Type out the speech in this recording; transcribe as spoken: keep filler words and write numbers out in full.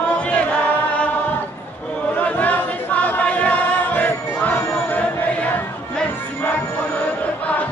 On est là pour l'honneur des travailleurs et pour un monde meilleur, même si Macron ne veut pas.